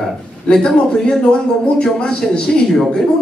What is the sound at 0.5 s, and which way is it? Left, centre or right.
A man's voice, centre.